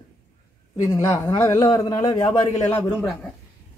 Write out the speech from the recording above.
புரியுதுங்களா? அதனால் வெள்ளை வர்றதுனால வியாபாரிகள் எல்லாம் விரும்புகிறாங்க.